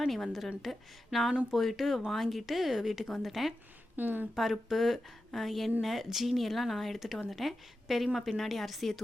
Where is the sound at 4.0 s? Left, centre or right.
Right.